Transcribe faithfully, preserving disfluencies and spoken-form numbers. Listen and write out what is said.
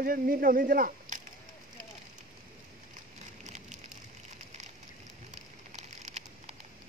Mi no mi la.